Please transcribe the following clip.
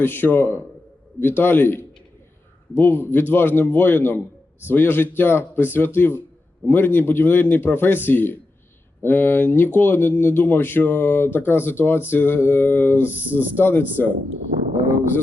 Що Віталій був відважним воїном, своє життя присвятив мирній будівельній професії. Ніколи не думав, що така ситуація станеться. В